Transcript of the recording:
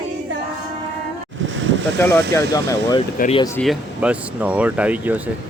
તો ચલો, અત્યારે જો અમે હોલ્ટ કરીએ છીએ, બસનો હોલ્ટ આવી ગયો છે.